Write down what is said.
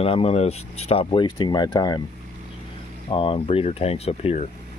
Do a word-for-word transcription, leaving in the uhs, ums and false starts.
And I'm gonna stop wasting my time on breeder tanks up here.